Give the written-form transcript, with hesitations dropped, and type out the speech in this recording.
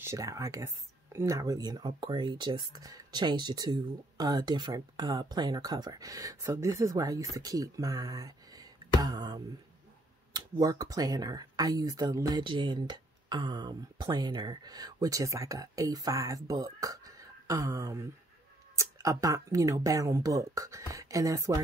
It out, I guess. Not really an upgrade, just changed it to a different planner cover. So this is where I used to keep my work planner. I used the Legend planner, which is like a A5 book, you know, bound book, and that's where